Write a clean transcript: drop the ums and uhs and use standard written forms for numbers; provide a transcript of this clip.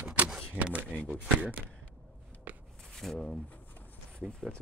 A good camera angle here. I think that's